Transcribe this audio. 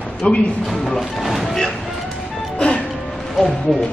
여기 있을지 몰라. 무거워.